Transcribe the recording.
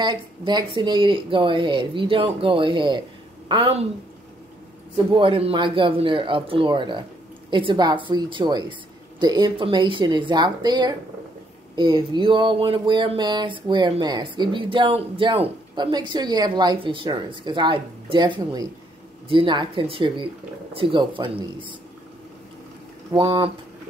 vaccinated, go ahead. If you don't, go ahead. I'm supporting my governor of Florida. It's about free choice. The information is out there. If you all want to wear a mask, wear a mask. If you don't, don't. But make sure you have life insurance, because I definitely do not contribute to GoFundMe's. Womp.